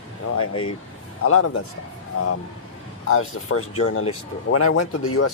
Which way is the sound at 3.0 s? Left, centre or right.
Left.